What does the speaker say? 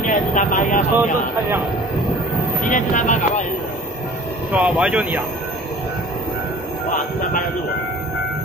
今天438应该车子太亮了。今天438搞不好也是我。对啊，我还就你啊。哇，438就是我。